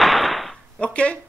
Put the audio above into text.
Okay.